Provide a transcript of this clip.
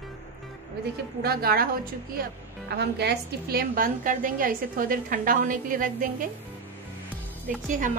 अभी देखिए पूरा गाढ़ा हो चुकी है। अब हम गैस की फ्लेम बंद कर देंगे और इसे थोड़ी देर ठंडा होने के लिए रख देंगे। देखिए।